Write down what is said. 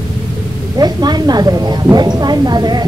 There's my mother now. That's my mother.